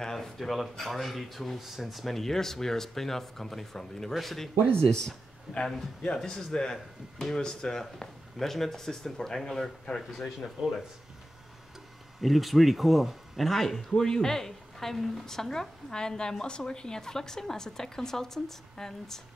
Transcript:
Have developed R&D tools since many years. We are a spin-off company from the university. What is this? And yeah, this is the newest measurement system for angular characterization of OLEDs. It looks really cool. And hi, who are you? Hey, I'm Sandra, and I'm also working at Fluxim as a tech consultant. And